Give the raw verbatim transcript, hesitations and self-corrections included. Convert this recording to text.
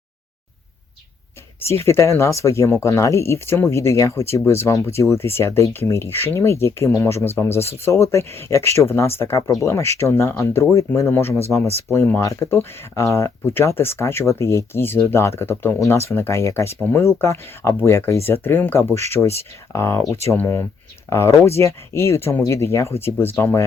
Всіх вітаю на своєму каналі, і в цьому відео я хотів би з вами поділитися деякими рішеннями, які ми можемо з вами застосовувати, якщо в нас така проблема, що на Android ми не можемо з вами з Play Market а, почати скачувати якісь додатки. Тобто у нас виникає якась помилка, або якась затримка, або щось а, у цьому а, роді. І у цьому відео я хотів би з вами.